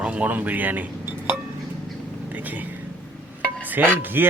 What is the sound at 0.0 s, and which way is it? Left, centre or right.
Speech, centre.